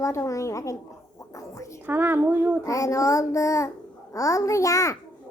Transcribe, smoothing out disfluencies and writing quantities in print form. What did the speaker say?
Tamam uyu. Ne oldu? Ne oldu ya?